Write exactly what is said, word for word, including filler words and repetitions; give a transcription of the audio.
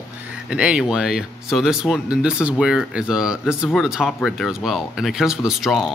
And anyway, so this one, and this is where is a this is where the top right there as well, and it comes with a straw.